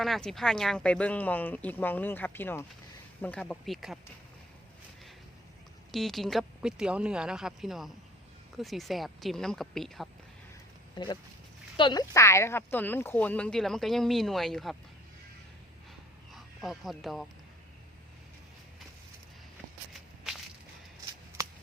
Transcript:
น่าสิพายางไปเบิ้งมองอีกมองนึงครับ พี่น้องเบิ้งครับบักพริกครับ กีกินกับก๋วยเตี๋ยวเนื้อนะครับ พี่น้อง คือสีแสบจิ้มน้ำกะปิครับ อันนี้ก็ ต้นมันตายแล้วครับต้นมันโคนบางทีแล้วมันก็ยังมีหน่วยอยู่ครับ ออกหอดดอก